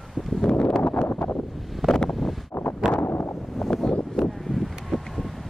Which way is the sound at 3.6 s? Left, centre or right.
Centre.